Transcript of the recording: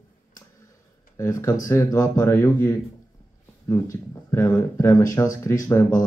В конце Двапара-юги, ну, типа, прямо сейчас Кришна и